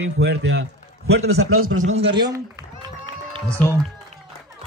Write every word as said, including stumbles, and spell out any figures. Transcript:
Bien fuerte, ¿ah? Fuerte los aplausos para los hermanos Carrión. Eso.